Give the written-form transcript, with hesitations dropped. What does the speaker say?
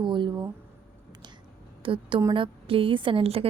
বলবো। তো তোমরা প্লিজ চ্যানেলটাকে।